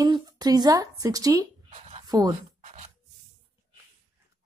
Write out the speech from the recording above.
3 ज़ा 64।